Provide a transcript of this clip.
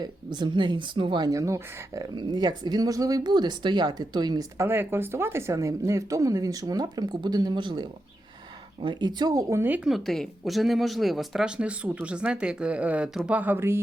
Земне існування. Ну, як, він, можливо, і буде стояти, той міст, але користуватися ним не в тому, не в іншому напрямку буде неможливо. І цього уникнути вже неможливо. Страшний суд, уже, знаєте, як труба.